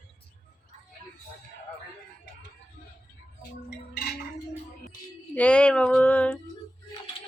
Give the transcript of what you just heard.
এই বাবু।